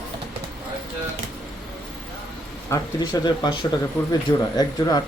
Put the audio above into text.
38,500 টাকা পড়বে জোড়া, এক জোড়া।